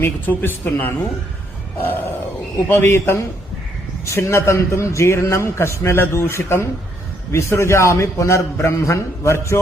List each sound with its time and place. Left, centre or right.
0.0 s a man's voice: left
4.0 s a man's voice: left